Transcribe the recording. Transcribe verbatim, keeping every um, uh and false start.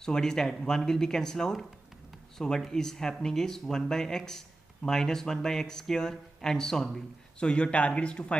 So what is that? one will be cancelled out. So what is happening is one by x minus one by x square and so on. So your target is to find